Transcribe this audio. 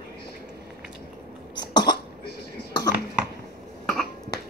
This is concerning.